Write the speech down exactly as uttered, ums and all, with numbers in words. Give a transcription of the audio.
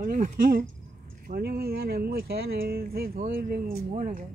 Còn nếu mình nghe này mua xe này thì thôi đừng mua nữa.